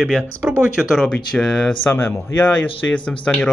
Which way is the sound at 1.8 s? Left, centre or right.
Left.